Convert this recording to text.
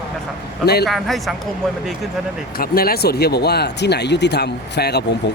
นะครับเราต้องการให้สังคมมวยมันดีขึ้นเท่านั้นเอง ครับในไลฟ์สดเฮียบอกว่าที่ไหนยุติธรรมแฟร์กับผมผม